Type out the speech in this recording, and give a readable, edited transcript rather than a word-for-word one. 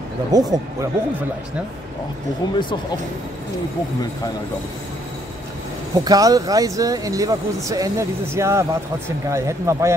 Oder Bochum. Oder Bochum vielleicht, ne? Ach, Bochum ist doch auch. Bochum will keiner, glaube ich. Pokalreise in Leverkusen zu Ende dieses Jahr war trotzdem geil. Hätten wir Bayern.